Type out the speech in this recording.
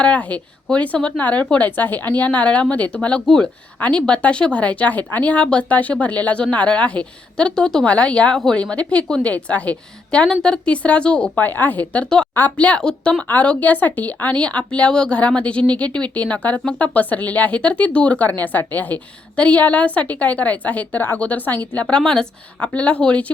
आहे, होळीसमोर नारळ फोडायचा आहे आणि या नारळामध्ये तुम्हाला गूळ आणि बताशे भरायचे आहेत आणि हा बताशे भरलेला जो नारळ आहे तर तो तुम्हाला या होळीमध्ये फेकून द्यायचा आहे. त्यानंतर तिसरा जो उपाय आहे तर तो आपल्या उत्तम आरोग्यासाठी आणि आपल्या व घरामध्ये जी निगेटिव्हिटी, नकारात्मकता पसरलेली आहे तर ती दूर करण्यासाठी आहे. तर यालासाठी काय करायचं आहे, तर अगोदर सांगितल्याप्रमाणेच आपल्याला होळीची